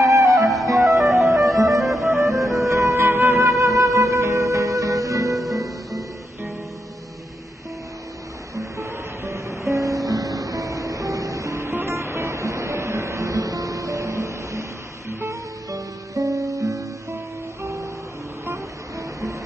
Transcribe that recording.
(no speech)